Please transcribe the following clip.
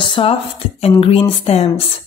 Soft and green stems.